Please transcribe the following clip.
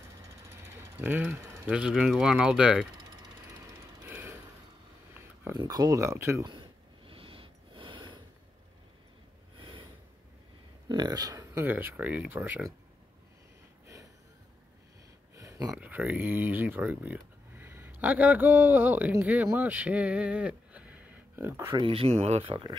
Yeah, this is gonna go on all day. Fucking cold out too. Yes, look at this crazy person. Not crazy person. I gotta go out and get my shit. Crazy motherfuckers.